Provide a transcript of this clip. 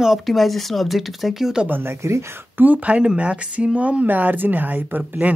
Optimization objective चाहिँ के हो त भन्दाखेरि to find maximum margin hyperplane।